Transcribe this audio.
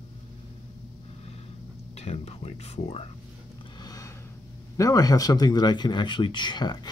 10.4. Now I have something that I can actually check.